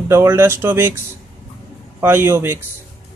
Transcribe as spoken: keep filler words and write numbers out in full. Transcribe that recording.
Double dash of x phi of x.